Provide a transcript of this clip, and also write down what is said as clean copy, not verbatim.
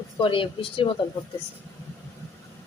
করে বৃষ্টির মতন পড়তেছে।